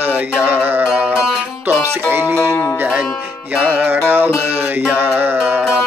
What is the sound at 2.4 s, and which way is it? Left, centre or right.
Music, left.